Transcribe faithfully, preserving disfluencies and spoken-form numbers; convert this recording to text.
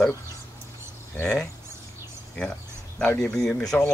Leuk. Hè? Ja. Nou, die hebben hier met z'n allen.